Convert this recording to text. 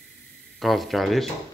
Qaz gəlir.